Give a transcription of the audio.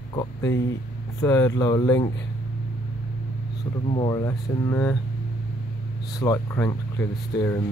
Got the third lower link sort of more or less in there. Slight crank to clear the steering.